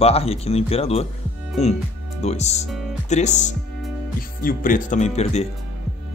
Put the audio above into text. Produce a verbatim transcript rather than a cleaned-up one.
Barre aqui no imperador. Um, dois, três. E, e o preto também perder.